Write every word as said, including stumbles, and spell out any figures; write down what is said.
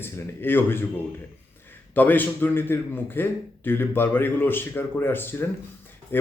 এই অভিযোগও ওঠে। তবে এসব দুর্নীতির মুখে টিউলিপ বারবার এগুলো অস্বীকার করে আসছিলেন।